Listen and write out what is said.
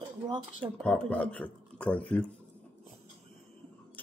Rocks are popping. Pop Rocks are crunchy.